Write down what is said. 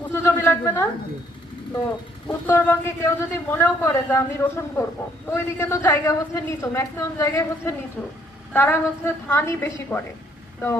উঁচু জমি লাগবে না? তো উত্তরবঙ্গে কেউ যদি মনেও করে যে আমি রসুন করব, তো ওইদিকে তো জায়গা হচ্ছে নিচু, ম্যাক্সিমাম জায়গায় হচ্ছে নিচু, তারা হচ্ছে ধানই বেশি করে। তো।